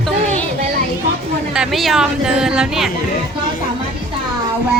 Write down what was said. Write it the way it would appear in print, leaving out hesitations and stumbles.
ตรงนี้ หลายๆครอบครัวนะ แต่ไม่ยอมเดินแล้วเนี่ย ก็สามารถที่จะแวะ